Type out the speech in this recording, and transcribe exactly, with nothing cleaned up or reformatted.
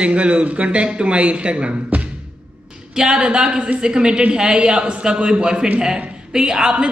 Single, contact to my Instagram. क्या रिदा किसी से कमिटेड है या उसका कोई बॉयफ्रेंड है? भाई आपने।